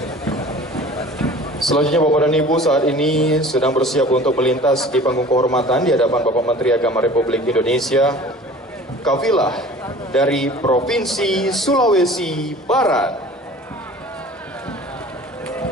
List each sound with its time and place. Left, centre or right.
0.7 s a sound: centre
2.1 s a man's voice: centre
6.2 s speech: centre
6.6 s a man's voice: centre
9.2 s a man's voice: centre
10.6 s a man's voice: centre
10.9 s a man's voice: centre